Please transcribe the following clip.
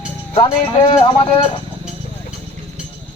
জানি যে আমাদের।